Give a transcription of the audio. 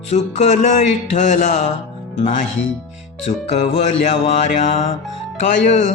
चुकल इठला नाही चुकवल्या वाऱ्या काय.